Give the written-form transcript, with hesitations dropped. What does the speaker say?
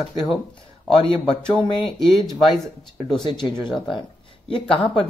सकते हो। और ये बच्चों में as wise dosage change हो जाता है। ये कहाँ पर